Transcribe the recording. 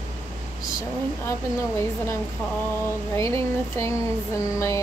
Showing up in the ways that I'm called, writing the things in my